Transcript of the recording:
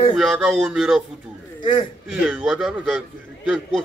Uyo akaomera futi uyu. Iye wati anonza.